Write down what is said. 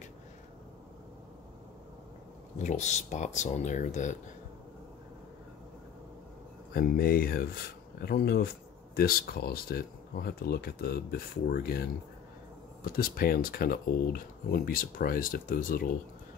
Little spots on there that I may have, I don't know if this caused it. I'll have to look at the before again. But this pan's kind of old. I wouldn't be surprised if those little